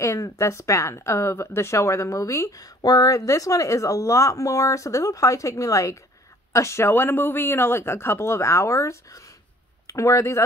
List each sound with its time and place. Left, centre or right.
0.0 s speech: left